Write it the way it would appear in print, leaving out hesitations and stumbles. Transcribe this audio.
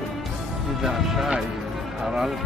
Ida așa e Aral.